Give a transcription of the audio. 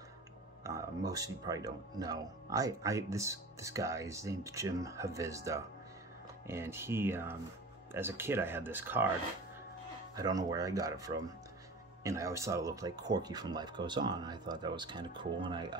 Most of you probably don't know. This guy, his name's Jim Hvizda, and he, as a kid, I had this card. I don't know where I got it from, and I always thought it looked like Corky from Life Goes On. I thought that was kind of cool, and